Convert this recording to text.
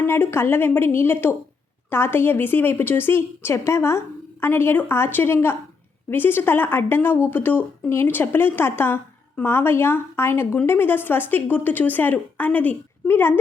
అన్నాడు కళ్ళ వెంబడి నీళ్లతో. తాతయ్య విసి వైపు చూసి చెప్పావా అని అడిగాడు ఆశ్చర్యంగా. విశిష్ట తల అడ్డంగా ఊపుతూ నేను చెప్పలేదు తాత, మావయ్య ఆయన గుండె మీద స్వస్తిక్ గుర్తు చూశారు అన్నది. మీరందరూ.